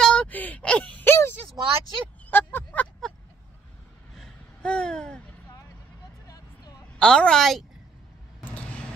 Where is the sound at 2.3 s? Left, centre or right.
Left.